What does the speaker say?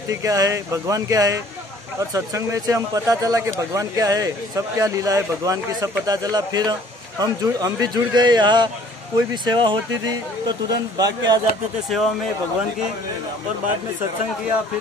क्या है, भगवान क्या है। और सत्संग में से हम पता चला कि भगवान क्या है, सब क्या लीला है भगवान की, सब पता चला। फिर हम भी जुड़ गए। यहाँ कोई भी सेवा होती थी तो तुरंत भाग के आ जाते थे सेवा में भगवान की, और बाद में सत्संग किया। फिर।